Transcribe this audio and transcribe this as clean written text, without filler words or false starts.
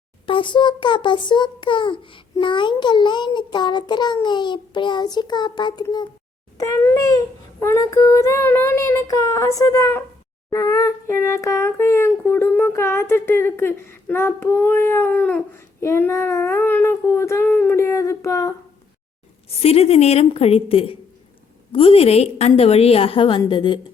பசு அக்கா, பசு அக்கா, நாய்ங்கெல்லாம் என்னை துரத்துறாங்க, எப்படியாச்சும் காப்பாத்துங்க. தம்பி, உனக்கு உதவணும்னு எனக்கு ஆசைதான். நான் எனக்காக என் குடும்பம் காத்துட்டு இருக்கு. நான் போய் ஆகணும். என்னால உனக்கு உதவ முடியாதுப்பா. சிறிது நேரம் கழித்து குதிரை அந்த வழியாக வந்தது.